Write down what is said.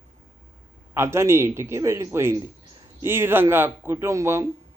అతని ఇంటికి వెళ్ళిపోయింది. ఈ విధంగా కుటుంబం.